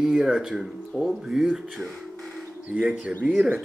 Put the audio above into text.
Kebiretün. O büyüktür. Hiye kebiretün.